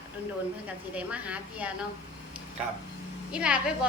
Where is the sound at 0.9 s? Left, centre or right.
Centre.